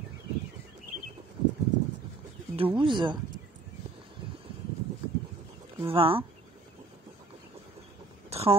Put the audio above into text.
12, 20, 30.